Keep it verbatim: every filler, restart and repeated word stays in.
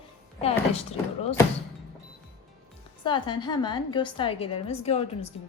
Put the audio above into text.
yerleştiriyoruz. Zaten hemen göstergelerimiz gördüğünüz gibi.